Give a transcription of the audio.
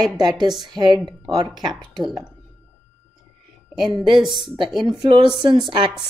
That is head or capitulum. In this, the inflorescence